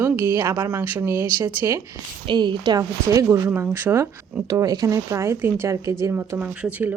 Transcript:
গিয়ে আবার মাংস নিয়ে এসেছে। এইটা হচ্ছে গরুর মাংস। তো এখানে প্রায় 3-4 কেজির মতো মাংস ছিল।